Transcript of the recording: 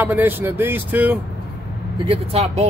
Combination of these two to get the top bolt.